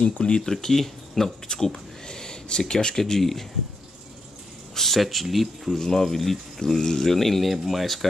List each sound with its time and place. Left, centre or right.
0.2 s speech: left
0.5 s speech: centre
2.0 s a sound: left
2.7 s speech: left
3.0 s speech: centre
4.7 s speech: centre
5.8 s speech: centre